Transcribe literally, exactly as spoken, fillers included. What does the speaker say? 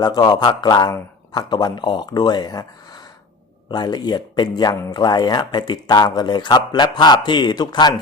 แล้วก็ภาคกลางภาคตะวันออกด้วยฮะ รายละเอียดเป็นอย่างไรฮะไปติดตามกันเลยครับ และภาพที่ทุกท่าน